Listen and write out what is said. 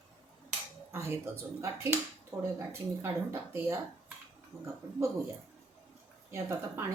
आहेत अजून गाठी, थोड्या गाठी मी काढून टाकते या, मग आपण बघूया. यात आता पाणी.